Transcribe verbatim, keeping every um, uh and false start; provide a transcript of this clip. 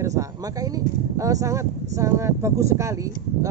Maka ini uh, sangat sangat bagus sekali.